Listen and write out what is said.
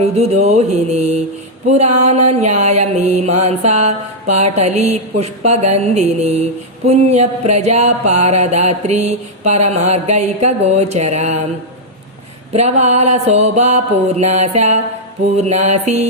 మృదుదోహిని పురాణ న్యాయ మీమాంసా పాటలి పుష్పగంధిని పుణ్య ప్రజా పారదాత్రి పరమార్గైక గోచర ప్రవాల శోభా పూర్ణాస పూర్ణాసి.